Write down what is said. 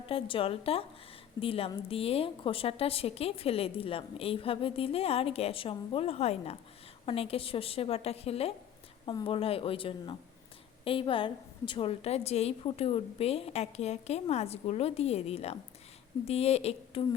জলটা দিলাম, দিয়ে খোসাটা সেকে ফেলে দিলাম। এইভাবে দিলে আর গ্যাস অম্বল হয় না। অনেকে সর্ষে বাটা খেলে অম্বল হয়, ওই জন্য। এইবার ঝোলটা যেই ফুটে উঠবে একে একে মাছগুলো দিয়ে দিলাম। দিয়ে একটু।